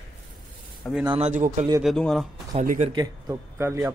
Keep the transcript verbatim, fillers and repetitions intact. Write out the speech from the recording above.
अभी नाना जी को कल ये दे दूंगा ना खाली करके, तो कल या।